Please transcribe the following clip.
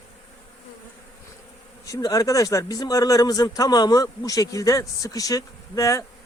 Şimdi arkadaşlar, bizim arılarımızın tamamı bu şekilde sıkışık ve